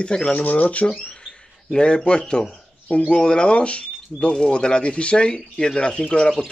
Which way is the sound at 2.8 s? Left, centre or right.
Left.